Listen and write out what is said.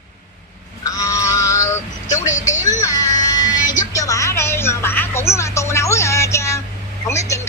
Chú đi kiếm giúp cho bả đây mà bả cũng tôi nói không biết chừng.